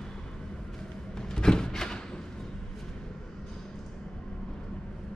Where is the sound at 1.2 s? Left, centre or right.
Centre.